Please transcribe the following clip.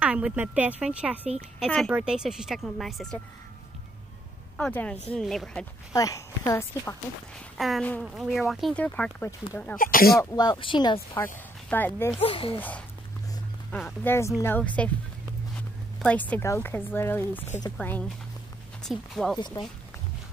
I'm with my best friend Chessie. It's her birthday, so she's checking with my sister. Oh, damn, it's in the neighborhood. Okay, so let's keep walking. We are walking through a park, which we don't know. Well, she knows the park, but this is, there's no safe place to go because literally these kids are playing this way.